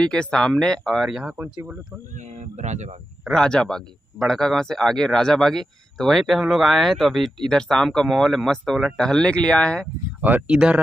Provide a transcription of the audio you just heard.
के सामने। और यहाँ कौन सी बोलो तो? राजाबागी। राजाबागी, बड़का गांव से आगे राजाबागी। तो वहीं पे हम लोग आए हैं। तो अभी इधर शाम का माहौल है, मस्त वाला टहलने के लिए आए हैं। और इधर।